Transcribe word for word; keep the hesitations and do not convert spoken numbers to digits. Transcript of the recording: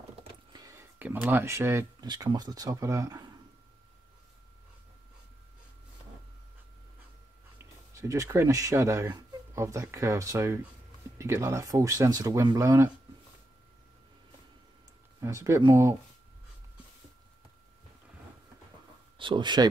Get my light shade, just come off the top of that. So just creating a shadow of that curve, so you get like that full sense of the wind blowing it. And it's a bit more sort of shape.